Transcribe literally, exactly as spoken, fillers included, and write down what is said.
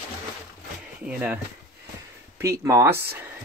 in a peat moss.